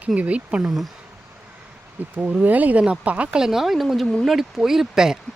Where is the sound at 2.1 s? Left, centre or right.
Right.